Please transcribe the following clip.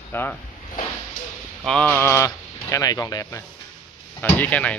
Đó. Có cái này còn đẹp nè. Ở dưới cái này.